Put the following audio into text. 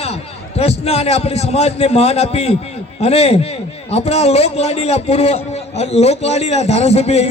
ટ્રસ્ટના અને આપણી સમાજને માન આપી અને આપણા લોકલાડીલા પૂર્વ લોકલાડીલા ધારાસભ્ય.